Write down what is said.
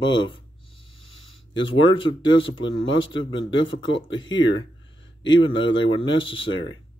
Above. His words of discipline must have been difficult to hear, even though they were necessary.